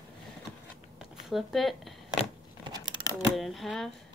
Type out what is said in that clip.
Flip it, fold it in half.